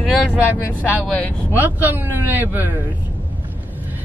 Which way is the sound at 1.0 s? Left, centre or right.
Centre.